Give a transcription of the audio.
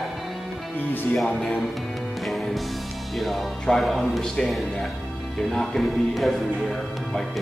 Easy on them, and, you know, try to understand that they're not going to be everywhere like they